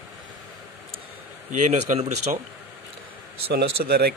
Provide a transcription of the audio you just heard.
A inverse கண்டுபிடிச்சிட்டோம். So next the.